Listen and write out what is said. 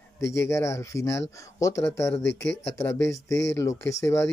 De llegar al final o tratar de que a través de lo que se va.